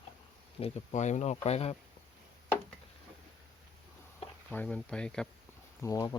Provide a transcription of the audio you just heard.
เดี๋ยวจะปล่อยมันออกไปครับ ปล่อยมันไปกับงัว